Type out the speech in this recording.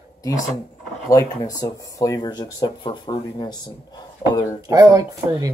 Decent likeness of flavors except for fruitiness and other. I like fruity.